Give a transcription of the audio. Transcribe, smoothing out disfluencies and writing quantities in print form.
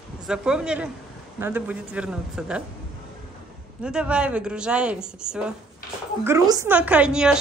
Запомнили? Надо будет вернуться, да? Ну давай, выгружаемся, все. Грустно, конечно.